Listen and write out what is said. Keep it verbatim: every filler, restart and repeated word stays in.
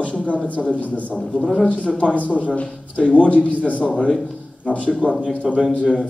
Osiągamy cele biznesowe. Wyobrażacie sobie Państwo, że w tej łodzi biznesowej, na przykład niech to będzie